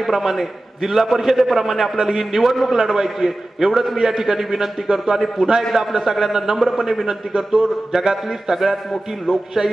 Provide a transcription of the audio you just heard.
प्रमाणे, जिल्हा परिषदेप्रमाणे आपल्याला ही निवडणूक लढवायची आहे, एवढंच मी या ठिकाणी विनंती करतो. आणि पुन्हा एकदा आपल्या सगळ्यांना नम्रपणे विनंती करतो, जगातली सगळ्यात मोठी लोकशाही.